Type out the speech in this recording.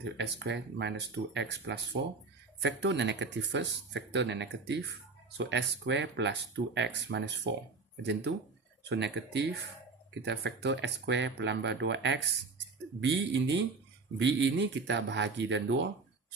X square minus 2x plus 4. Factor the negative first, factor the negative. So x square plus 2x minus 4. Macam tu. So negatif, kita factor x square tambah 2x. B ini kita bahagi dan 2.